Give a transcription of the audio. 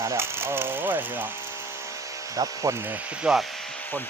แล้วโอ้ยพี่น้อง ดับคนนี่สุดยอดคน